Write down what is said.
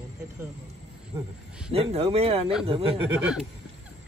Thấy thơm không? Nếm thử miếng, nếm thử miếng.